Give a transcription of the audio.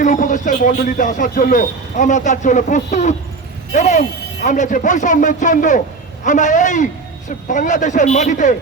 উপদেষ্টার মণ্ডলীতে আসার জন্য আমরা তার জন্য প্রস্তুত এবং আমরা যে বৈষম্যের জন্য আমরা এই বাংলাদেশের মাটিতে।